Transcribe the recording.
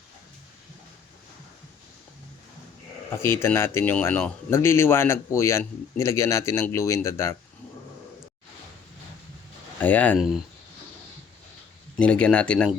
Pakita natin yung ano. Nagliliwanag po yan. Nilagyan natin ng glow in the dark. Ayan. Nilagyan natin ng